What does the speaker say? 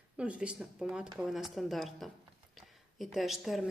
Ну, звісно, помадка вона стандартна. І теж термін.